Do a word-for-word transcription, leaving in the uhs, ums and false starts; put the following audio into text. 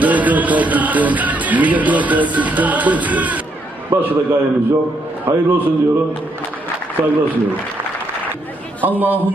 Devletine sahip çıksın, milletine sahip çıksın. Bunu istiyoruz. Başka da gayemiz yok. Hayırlı olsun diyorum. Saygılar sunuyorum. Allah'ım.